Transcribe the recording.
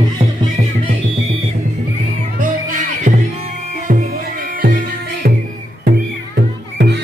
ហើយលោកប៉ាយ៉ាងនេះ កូនកាកញ្ឆៃជួបជាមួយនឹងត្រីយ៉ាងនេះ។